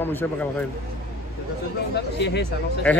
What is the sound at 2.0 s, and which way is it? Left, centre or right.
Speech, left.